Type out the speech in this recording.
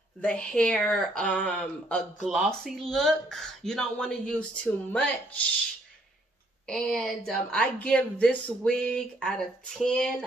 the hair a glossy look. You don't want to use too much. And I give this wig out of 10.